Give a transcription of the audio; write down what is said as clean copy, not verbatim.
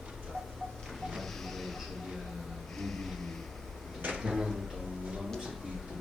Так. Давайте вже, якщо є вільні, то дитина, ну, там вона мусить поїхати.